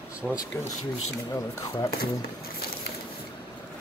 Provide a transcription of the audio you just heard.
So let's go through some of the other crap here.